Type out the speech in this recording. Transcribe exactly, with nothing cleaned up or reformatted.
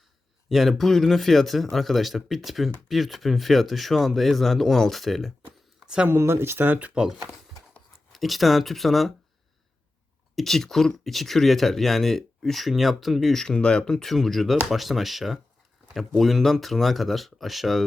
Yani bu ürünün fiyatı arkadaşlar, bir tüpün, bir tüpün fiyatı şu anda eczanede on altı T L. Sen bundan iki tane tüp al. İki tane tüp sana iki kur, iki kür yeter. Yani üç gün yaptın, bir üç gün daha yaptın. Tüm vücuda baştan aşağı. Yani boyundan tırnağa kadar aşağı.